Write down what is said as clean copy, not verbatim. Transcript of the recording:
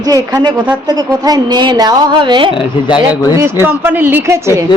যে এখানে কোথার থেকে কোথায় নিয়ে নেওয়া হবে, হ্যাঁ, সেই জায়গাগুলো টুরিস্ট কোম্পানি লিখেছে।